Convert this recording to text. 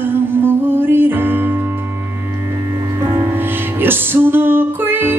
Morire. Io sono qui.